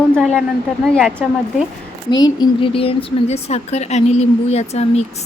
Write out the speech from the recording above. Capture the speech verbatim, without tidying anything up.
झाल्यानंतर ना याच्यामध्ये मेन इंग्रेडियंट्स म्हणजे साखर आणि लिंबू याचा मिक्स.